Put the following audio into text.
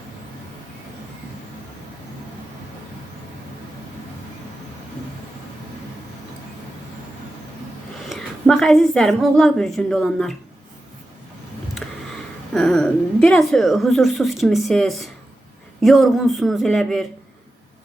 Bax əzizlərim, Oğlaq bürcündə olanlar. Biraz huzursuz kimisiz, yorğunsunuz elə bir.